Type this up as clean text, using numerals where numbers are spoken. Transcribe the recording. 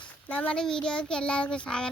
നമ്മുടെ വീഡിയോയ്ക്ക് എല്ലാവർക്കും സ്വാഗതം.